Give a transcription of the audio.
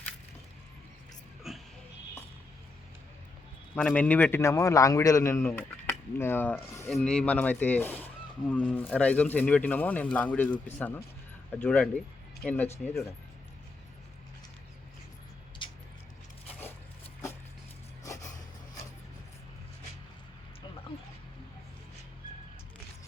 మనం ఎన్ని పెట్టినామో లాంగ్ వీడియోలో నేను ఎన్ని మనమైతే రైజోమ్స్ ఎన్ని పెట్టినామో నేను లాంగ్ వీడియో చూపిస్తాను. అది చూడండి ఎన్ని వచ్చినాయో చూడండి.